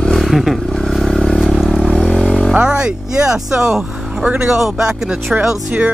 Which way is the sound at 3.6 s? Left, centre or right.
Centre.